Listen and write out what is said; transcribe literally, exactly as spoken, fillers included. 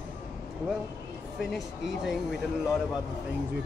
Well, finished eating. We did a lot of other things. We